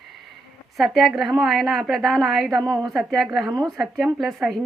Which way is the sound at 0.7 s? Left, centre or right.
Centre.